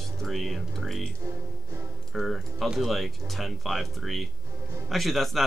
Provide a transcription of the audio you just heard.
3 and 3. Or I'll do like 10, 5, 3. Actually, that's